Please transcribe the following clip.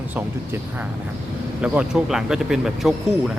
2.75 นะครับแล้วก็โช้คหลังก็จะเป็นแบบโช้คคู่นะ